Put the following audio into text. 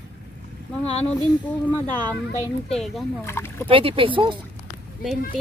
Mga ano din po, madam, 20, gano'n. 20 pesos? 20.